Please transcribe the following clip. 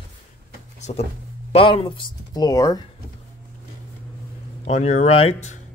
So at the bottom of the floor, on your right,